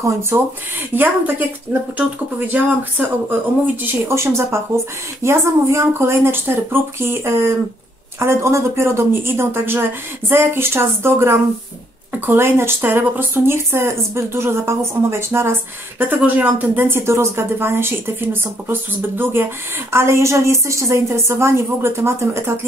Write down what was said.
Końcu. Ja Wam, tak jak na początku powiedziałam, chcę omówić dzisiaj 8 zapachów. Ja zamówiłam kolejne 4 próbki, ale one dopiero do mnie idą, także za jakiś czas dogram kolejne 4, po prostu nie chcę zbyt dużo zapachów omawiać naraz, dlatego że ja mam tendencję do rozgadywania się i te filmy są po prostu zbyt długie, ale jeżeli jesteście zainteresowani w ogóle tematem Etat.